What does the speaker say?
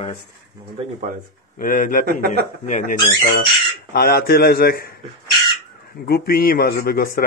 Jest. No, daj mi palec. Lepij niy. Niy, niy, niy. Ale tyle, że gupi niy ma, żeby go stracić.